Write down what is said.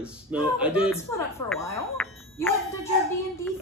No, I did. Split up for a while. You went and did your D&D.